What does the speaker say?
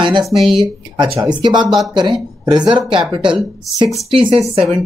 Minus में ही है। अच्छा, इसके बाद बात करें रिजर्व कैपिटल 60 से 70।